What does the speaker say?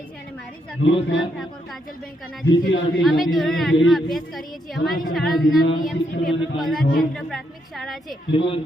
છે અને મારી સખીનું નામ ઠાકોર કાજલબેન કનાજી છે. અમે ધોરણ 8માં અભ્યાસ કરીએ છીએ. અમારી શાળાનું નામ પીએમ શ્રી પેપર પગલા કેન્દ્ર પ્રાથમિક શાળા છે.